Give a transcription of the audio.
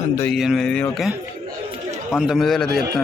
8, okay. 19,000 అయితే చెప్తున్నారు.